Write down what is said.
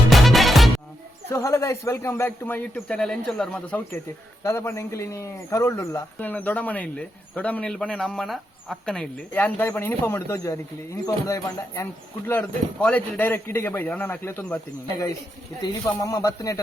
So hello guys, welcome back to my YouTube channel. ಎಂಚೊಲ್ಲಾರ್ ಮಾತ ಸೌಖ್ಯತೆ ದಾದ ಪಂಡ ಎಂಕಲಿನಿ ಕರೋಳ್ಳುಲ್ಲ ದೊಡ್ಡಮನೆ ಇಲ್ಲಿ, ದೊಡ್ಡಮನೆ ಇಲ್ಲಿ ಪಂಡ ನಮ್ಮನ ಅಕ್ಕನ ಇಲ್ಲಿ. ಯಾನ್ ದಾಯಿ ಪಂಡ ಯೂನಿಫಾರ್ಮ್ ತೋಜು ನಿಕ್ಲಿ. ಯೂನಿಫಾರ್ಮ್ ದಾಯಿ ಪಂಡ ಯಾನ್ ಕುಡ್ಲಾರ್ದು ಕಾಲೇಜ್ ಡೈರೆಕ್ಟ್ ಇಡಿಗೆ ಬೈದೆ ಅಣ್ಣ ನಕ್ಲೆ ತೊಂದು ಬರ್ತೀನಿ ಗೈಸ್. ಇತ್ತೆ ಯೂನಿಫಾರ್ಮ್ ಅಮ್ಮ ಬತ್ತನೇಟ.